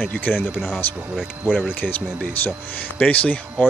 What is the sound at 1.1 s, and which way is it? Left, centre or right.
Speech, centre.